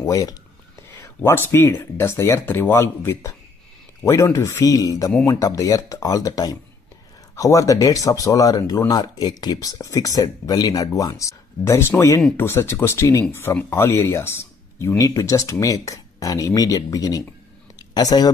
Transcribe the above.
Wire? What speed does the earth revolve with? Why don't we feel the movement of the earth all the time? How are the dates of solar and lunar eclipse fixed well in advance? There is no end to such questioning from all areas. You need to just make an immediate beginning. As I have